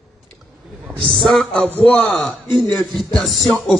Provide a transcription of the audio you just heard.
Sans avoir une invitation.